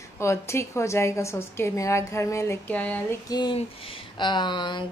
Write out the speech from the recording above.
और ठीक हो जाएगा सोच के मेरा घर में लेके आया, लेकिन।